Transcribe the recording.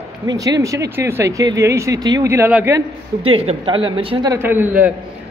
من تشري ماشي غير تشري وصاي، كاين اللي غير يشري tuyau ويدير لها la gaine ويبدا يخدم. تاع مانيش نهضر تاع.